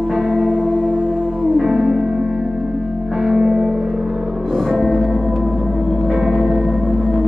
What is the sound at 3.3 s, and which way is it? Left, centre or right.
Music, centre.